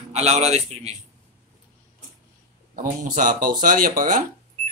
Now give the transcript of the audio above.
A la hora de exprimir. La vamos a pausar y apagar.